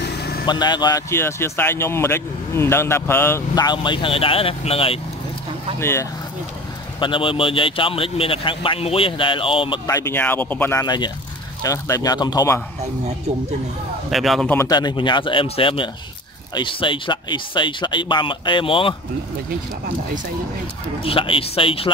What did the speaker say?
ប៉ុន្តែគាត់ជាស្តែខ្ញុំម្រេចមិនដឹងថាប្រើដើមអីខាងអីដែរណាហ្នឹងហើយនេះប៉ុន្តែមើលនិយាយចំម្រេចមានតែខាងបាញ់មួយឯងដែលល្អមកដៃបញ្ញាប៉ុណ្ណានេះអញ្ចឹងដៃបញ្ញាធំធំហ่ะ ដៃបញ្ញាជុំទេនេះ ដៃបញ្ញាធំធំមែនតើនេះបញ្ញាស្អែមស្រែមនេះអីសីឆ្លាក់អីសីឆ្លាក់អីបានមកអេហ្មង បើយើងឆ្លាក់បានតែអីសីហ្នឹងឯង ឆ្លាក់អីសីឆ្លាក់។